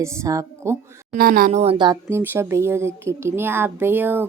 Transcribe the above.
ಸಾಕು. ನಾನು ಒಂದು 10 ನಿಮಿಷ ಬೇಯೋದಕ್ಕೆ ಇಟ್ಟಿನಿ. ಆ ಬೇಯೋ.